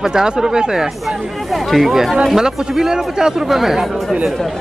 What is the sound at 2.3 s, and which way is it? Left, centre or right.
Speech, centre.